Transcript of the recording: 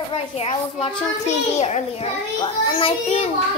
Right here. I was watching TV earlier, but it might be in